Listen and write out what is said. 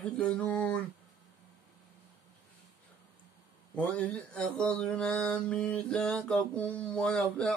يحزنون. وإذ أخذنا ميثاقكم.